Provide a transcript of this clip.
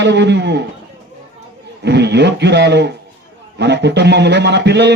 నువ్వు యోగ్యురాలు. మన కుటుంబంలో మన పిల్లలు.